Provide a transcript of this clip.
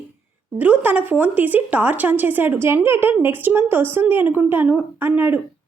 ధ్రువ్ తన ఫోన్ తీసి torch on చేశాడు. Generator next month వస్తుంది అనుకుంటాను అన్నాడు.